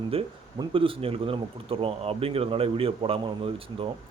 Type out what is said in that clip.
வந்து முன்பதிவு செஞ்சவங்களுக்கு வந்து நம்ம கொடுத்துட்றோம் அப்படிங்கிறதுனால வீடியோ போடாமல் நம்ம வந்து வச்சுருந்தோம்.